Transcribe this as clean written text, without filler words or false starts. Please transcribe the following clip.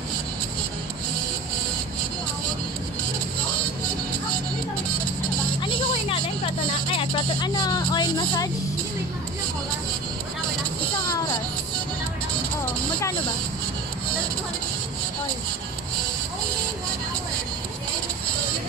Ano kukunin natin? Proton na? Ay, proton. Ano, oil massage? Hindi, wait lang. Ilang oras? 1 hour lang? Isang oras. 1 hour lang. Oo. Magkano ba? 250. Oil. Only 1 hour.